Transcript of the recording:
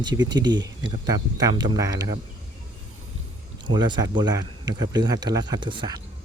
ชีวิตที่ดีนะครับตามตำรานะครับ โหราศาสตร์โบราณนะครับ หรือหัตถลักษณ์หัตถศาสตร์